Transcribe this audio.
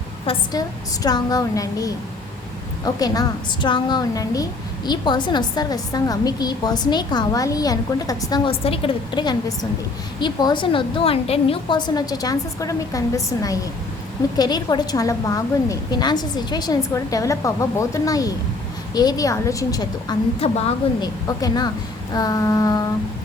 First స్ట్రాంగ్గా ఉండండి, ఓకేనా? స్ట్రాంగ్గా ఉండండి. ఈ పర్సన్ వస్తారు ఖచ్చితంగా. మీకు ఈ పర్సనే కావాలి అనుకుంటే ఖచ్చితంగా వస్తారు. ఇక్కడ విక్టరీ కనిపిస్తుంది. ఈ పర్సన్ వద్దు అంటే న్యూ పర్సన్ వచ్చే ఛాన్సెస్ కూడా మీకు కనిపిస్తున్నాయి. మీ కెరీర్ కూడా చాలా బాగుంది. ఫినాన్షియల్ సిచ్యువేషన్స్ కూడా డెవలప్ అవ్వబోతున్నాయి. ఏది ఆలోచించద్దు, అంత బాగుంది, ఓకేనా?